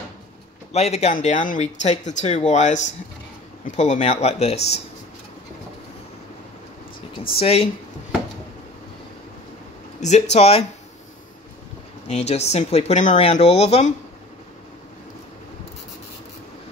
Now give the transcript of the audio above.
Lay the gun down, we take the two wires and pull them out like this. So you can see, zip tie, and you just simply put them around all of them.